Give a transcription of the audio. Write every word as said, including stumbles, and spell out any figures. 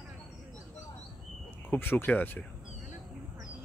খুব সুখে আছে।